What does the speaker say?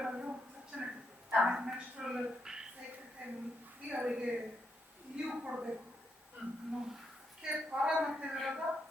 ಚರ್ಚೆ ನಡೀತದೆ. Menstrual cycle time ಅವರಿಗೆ ಲೀವ್ ಕೊಡಬೇಕು ಅನ್ನೋದಕ್ಕೆ ಪರ ಮತ್ತೆ ವಿರೋಧ.